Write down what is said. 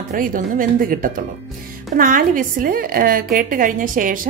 മാത്രമേ ഇതൊന്ന് വെന്ത് കിട്ടത്തുള്ളൂ. അപ്പോൾ 4 വിസിൽ കേട്ട് കഴിഞ്ഞ ശേഷം.